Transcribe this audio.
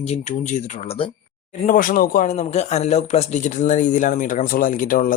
Engine tune ചെയ്തിട്ടുള്ളത്. മീറ്ററിന്റെ portion നോക്കുകയാണെങ്കിൽ നമുക്ക് analogue plus digital എന്ന രീതിയിലാണ് മീറ്റർ കൺസോൾ നൽകിയിട്ടുള്ളത്.